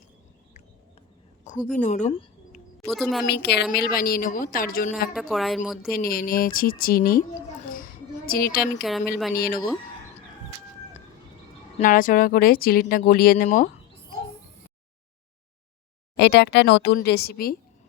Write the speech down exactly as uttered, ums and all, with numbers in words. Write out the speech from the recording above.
খুবই নরম। প্রথমে আমি ক্যারামেল বানিয়ে নেব, তার জন্য একটা কড়াইয়ের মধ্যে নিয়ে নিয়েছি চিনি। চিনিটা আমি ক্যারামেল বানিয়ে নেব। নাড়াচড়া করে চিনিটা গলিয়ে নেব। এটা একটা নতুন রেসিপি।